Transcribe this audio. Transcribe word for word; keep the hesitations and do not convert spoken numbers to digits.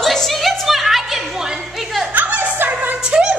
If she gets one, I get one. Because I want to start mine too.